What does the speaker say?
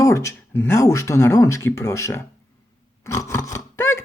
George, nałóż to na rączki, proszę. Tak.